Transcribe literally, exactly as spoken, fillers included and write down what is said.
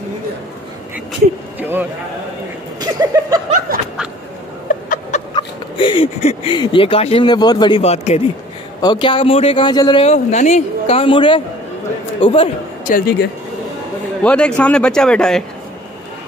ये काशिम ने बहुत बड़ी बात कह दी। और क्या मूड है, कहाँ चल रहे हो नानी, कहाँ मूड है? ऊपर चल ठीक है। वो देख सामने बच्चा बैठा है।